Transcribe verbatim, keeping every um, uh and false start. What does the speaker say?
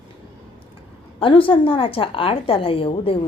अनुसंधानाच्या आड त्याला येऊ देऊ.